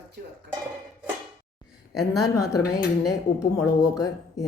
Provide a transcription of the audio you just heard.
എന്നാൽ മാത്രമേ ഇതിന്റെ ഉപ്പും മുളകുമൊക്കെ.